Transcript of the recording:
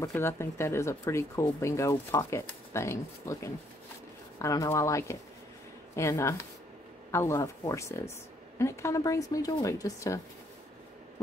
Because I think that is a pretty cool bingo pocket thing looking. I don't know, I like it. And I love horses. And it kind of brings me joy just to